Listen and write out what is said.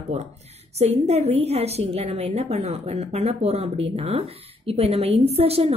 போகிறோம். ஸோ இந்த ரீஹேஷிங்கில் நம்ம என்ன பண்ண போகிறோம் அப்படின்னா, இப்போ நம்ம இன்சர்ஷன்